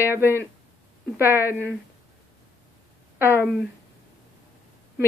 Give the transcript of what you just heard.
Haven't been